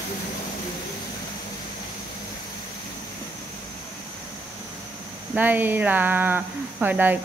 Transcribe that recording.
Đây là hồi đời.